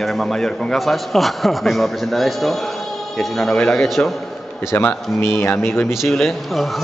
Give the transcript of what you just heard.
Más mayor con gafas. Vengo a presentar esto, que es una novela que he hecho, que se llama Mi amigo invisible.